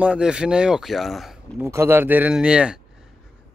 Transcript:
Ama define yok ya. Bu kadar derinliğe.